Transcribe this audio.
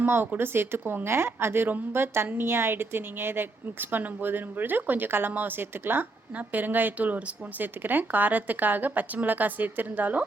மாவு கூட சேர்த்துக்கோங்க. அது ரொம்ப தண்ணியாக எடுத்து நீங்கள் இதை மிக்ஸ் பண்ணும்போதுன்னும் பொழுது கொஞ்சம் கடல மாவு சேர்த்துக்கலாம். நான் பெருங்காயத்தூள் ஒரு ஸ்பூன் சேர்த்துக்கிறேன். காரத்துக்காக பச்சை மிளகாய் சேர்த்துருந்தாலும்.